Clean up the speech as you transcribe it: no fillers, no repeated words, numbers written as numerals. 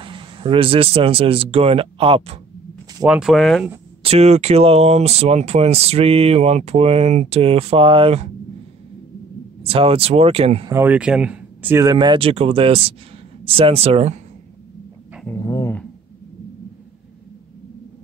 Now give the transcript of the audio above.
Resistance is going up. 1.2 kilo ohms, 1.3, 1.5. That's how it's working. How you can see the magic of this sensor.